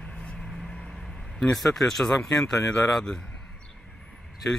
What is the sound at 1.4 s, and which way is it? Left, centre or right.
Speech, centre.